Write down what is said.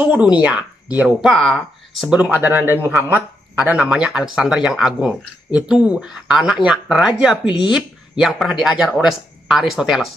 Dunia. Di Eropa, sebelum ada Nabi Muhammad, ada namanya Alexander yang Agung. Itu anaknya Raja Philip yang pernah diajar oleh Aristoteles.